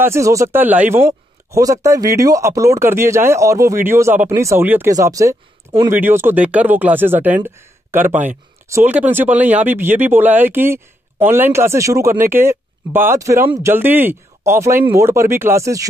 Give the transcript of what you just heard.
Classes हो सकता है लाइव हो, हो सकता है वीडियो अपलोड कर दिए जाएं और वो वीडियोस आप अपनी सहूलियत के हिसाब से उन वीडियोस को देखकर वो क्लासेस अटेंड कर पाएं। सोल के प्रिंसिपल ने यहाँ भी ये भी बोला है कि ऑनलाइन क्लासेस शुरू करने के बाद फिर हम जल्दी ऑफलाइन मोड पर भी क्लासेस।